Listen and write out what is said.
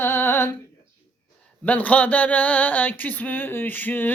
Ben kadere küsmüşüm.